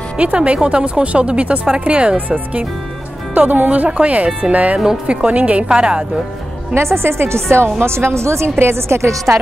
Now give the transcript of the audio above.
E também contamos com o show do Beatles para crianças, que todo mundo já conhece, né? Não ficou ninguém parado. Nessa sexta edição, nós tivemos duas empresas que acreditaram.